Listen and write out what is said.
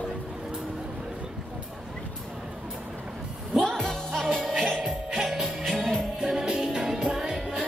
Hey, hey, hey.